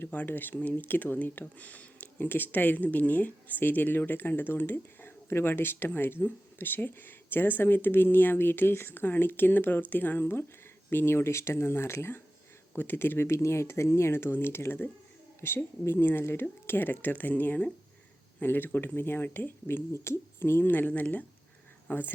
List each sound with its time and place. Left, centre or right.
0.1 s speech: left
12.7 s speech: left
13.3 s speech: left
19.6 s speech: left